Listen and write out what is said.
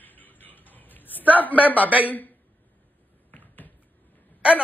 Staff member bɛn?